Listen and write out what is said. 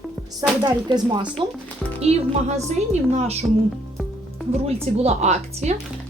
Сардельки з маслом. І в магазині в нашому в рульці була акція.